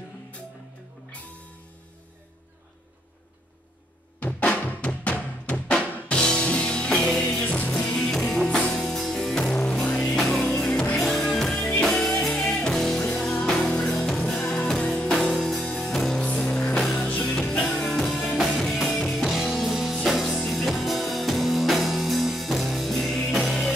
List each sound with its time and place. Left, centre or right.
4.2 s drum: left
7.8 s music: centre
9.5 s music: centre
14.6 s music: left
15.0 s music: centre
16.2 s music: centre
17.6 s music: centre